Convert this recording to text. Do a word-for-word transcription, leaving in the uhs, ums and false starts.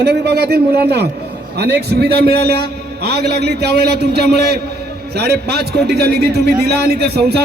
One विभागातील मुलांना अनेक सुविधा मिळाल्या. आग लागली त्यावेळेला तुमच्यामुळे साडेपाच कोटीचा निधी तुम्ही दिला आणि ते संसार.